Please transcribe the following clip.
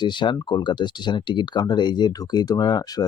Station, Kolkata স্টেশনের ticket counter. এই যে ঢুকেই তোমরা।